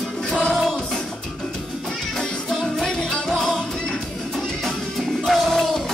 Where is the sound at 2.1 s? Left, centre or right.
Centre.